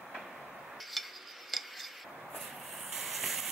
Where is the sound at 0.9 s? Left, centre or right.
Centre.